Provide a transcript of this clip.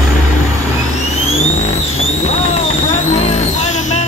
Oh, Brad Williams might have